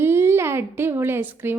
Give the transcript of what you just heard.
നല്ല അടിപൊളി ഐസ്ക്രീം.